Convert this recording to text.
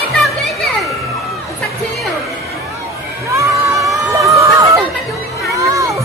Now, David! It's up to you. No! Kasi naman.